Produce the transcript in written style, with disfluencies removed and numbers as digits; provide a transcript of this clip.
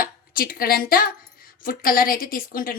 చిటికడంతా food colour అయితే తీసుకుంటున్నాను.